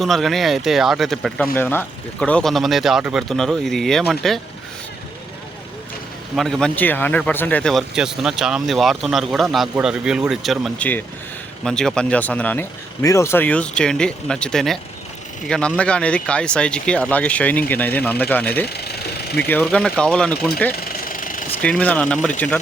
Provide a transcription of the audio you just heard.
కానీ అయితే ఆర్డర్ అయితే పెట్టడం లేదన్నా. ఎక్కడో కొంతమంది అయితే ఆర్డర్ పెడుతున్నారు. ఇది ఏమంటే మనకి మంచి 100% అయితే వర్క్ చేస్తున్నారు. చాలామంది వాడుతున్నారు కూడా, నాకు కూడా రివ్యూలు కూడా ఇచ్చారు, మంచిగా పనిచేస్తుంది అని. మీరు ఒకసారి యూజ్ చేయండి నచ్చితేనే. ఇక నందక అనేది కాయ సైజుకి అలాగే షైనింగ్కి అనేది నందక అనేది. మీకు ఎవరికన్నా కావాలనుకుంటే స్క్రీన్ మీద నా నెంబర్ ఇచ్చింటారు.